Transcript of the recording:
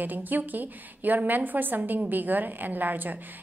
Getting, क्योंकि you are meant for something bigger and larger.